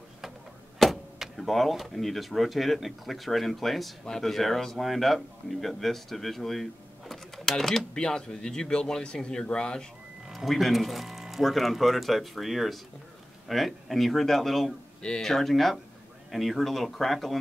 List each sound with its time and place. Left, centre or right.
0.7 s speech: centre
10.3 s speech: centre
15.0 s speech: centre
15.2 s speech: centre